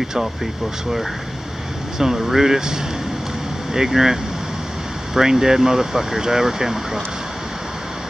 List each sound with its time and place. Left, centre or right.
2.0 s speech: centre